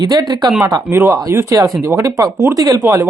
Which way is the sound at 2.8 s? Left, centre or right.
Right.